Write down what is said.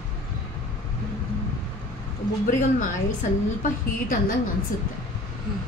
ಒಬ್ಬೊಬ್ರಿಗೊಂದು oil ಸ್ವಲ್ಪ heat ಅಂದಂಗೆ ಅನಿಸುತ್ತೆ.